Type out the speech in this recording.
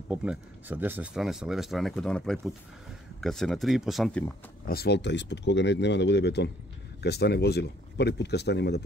Popne sa desne strane, sa leve strane, neko da ona pravi put. Kad se na 3,5 santima asfalta, ispod koga nema da bude beton, kad stane vozilo, prvi put kad stane ima da